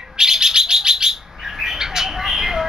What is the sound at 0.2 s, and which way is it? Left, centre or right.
Bird, centre.